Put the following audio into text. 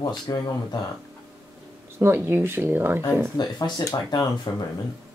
What's going on with that? It's not usually like it. And look, if I sit back down for a moment.